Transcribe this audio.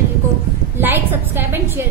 को like, subscribe and share.